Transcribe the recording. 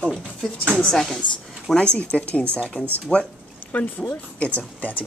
Oh, 15 seconds. When I see 15 seconds, what? 1/4. That's